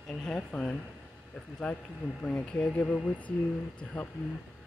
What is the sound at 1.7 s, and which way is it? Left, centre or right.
Speech, centre.